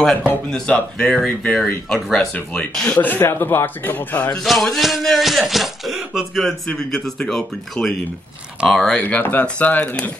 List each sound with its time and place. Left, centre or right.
0.9 s speech: centre
2.5 s speech: centre
3.0 s a man's voice: left
4.4 s speech: centre
6.8 s speech: centre
9.0 s speech: left